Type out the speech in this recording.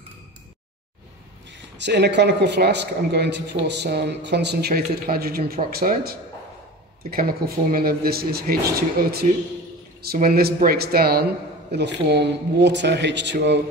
So in a conical flask, I'm going to pour some concentrated hydrogen peroxide. The chemical formula of this is H2O2. So when this breaks down, it'll form water, H2O,